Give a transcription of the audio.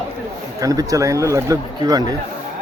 కనిపించే లైన్లో లడ్లు క్యూ అండి.